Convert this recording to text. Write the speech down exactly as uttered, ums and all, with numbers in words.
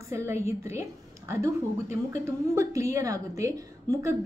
ಎಲ್ಲ ಇದ್ದರೆ ಅದು ಹೋಗುತ್ತೆ, ಮುಖ ತುಂಬ ಕ್ಲಿಯರ್ ಆಗುತ್ತೆ, ಮುಖ.